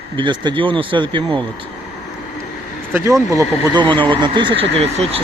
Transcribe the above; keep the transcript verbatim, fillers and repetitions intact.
Біля стадіону «Серп і Молот». Стадіон було побудовано в тисяча дев'ятсот.